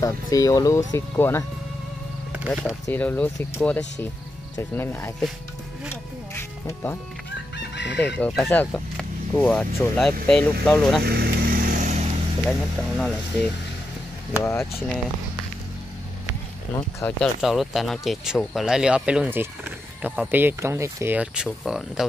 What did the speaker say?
Tom txi ua lub xib kuaj na. Tab tom txi lub xib kuaj tab sis tseem tsis me me aiv xwb. Nyob tod, tej pab sab kuj tshum lawv peb lub plaub lub na. Tshum lawv nyob rau no lawm ces yuav tsis ne, muab khaws coj los rau lub tais no ces tshum kom lawv li ob peb lub ntxiv, rau qhov peb yuav coob thiab ces yuav tshum kom ntau.